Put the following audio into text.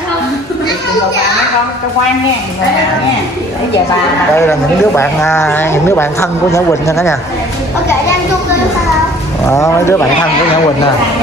Đây là những đứa bạn thân của Nhã Quỳnh nha cả nhà. Đó, mấy đứa bạn thân của Nhã Quỳnh nè.